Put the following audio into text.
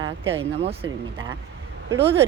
되어 있는 모습입니다. 블루.